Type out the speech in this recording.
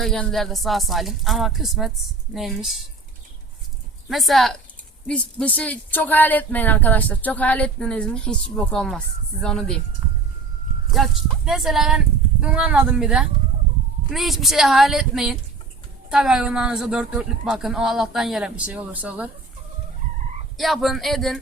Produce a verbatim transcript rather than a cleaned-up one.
Kendileri de sağ salim ama kısmet neymiş? Mesela biz bir şey çok hayal etmeyin arkadaşlar. Çok hayal ettiniz mi hiç bok olmaz. Size onu diyeyim. Ya mesela ben bunu anladım bir de. Ne hiçbir şey hayal etmeyin. Tabii hayvanlarınıza dört dörtlük bakın. O Allah'tan gelen bir şey olursa olur. Yapın edin.